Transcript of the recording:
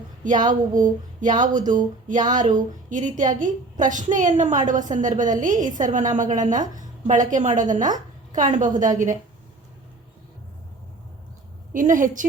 ಯಾವುವು, ಯಾವುದು, ಯಾರು, ಈ ರೀತಿಯಾಗಿ ಪ್ರಶ್ನೆಯನ್ನು ಮಾಡುವ ಸಂದರ್ಭದಲ್ಲಿ ಈ ಸರ್ವನಾಮಗಳನ್ನು ಬಳಕೆ ಮಾಡೋದನ್ನು ಕಾಣಬಹುದಾಗಿದೆ. ಇನ್ನು ಹೆಚ್ಚಿನ.